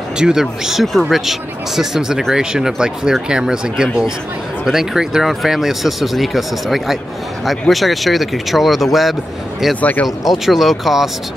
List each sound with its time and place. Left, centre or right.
0.2 s speech: centre
9.8 s speech: centre
10.4 s speech: centre